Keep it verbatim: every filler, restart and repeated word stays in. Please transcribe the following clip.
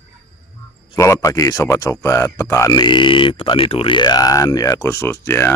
Selamat pagi sobat-sobat petani, petani durian ya khususnya.